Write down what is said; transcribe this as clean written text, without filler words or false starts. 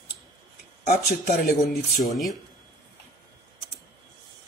Accettare le condizioni.